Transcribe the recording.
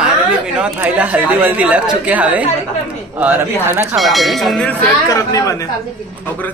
Finally Vinod भाई ला हल्दी वल्दी लग चुके हवे और अभी खाना खावत हवे। चुंदी सेट करत नहीं बने।